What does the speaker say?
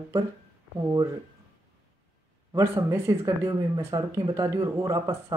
ऊपर और WhatsApp message कर दियो, मैं सारो की बता दियो। और आप।